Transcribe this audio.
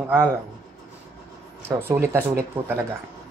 Araw. So, sulit na sulit po talaga.